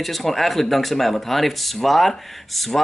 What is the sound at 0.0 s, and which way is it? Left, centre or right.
A man's voice, centre.